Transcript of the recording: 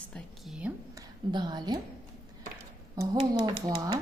Такі. Далі голова.